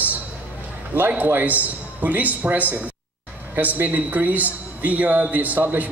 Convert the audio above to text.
Likewise, police presence has been increased via the establishment